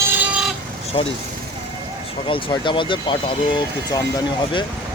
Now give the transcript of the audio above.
Sorry, সকাল 6টা বাজে। পাট আরও কিছু আমদানি হবে।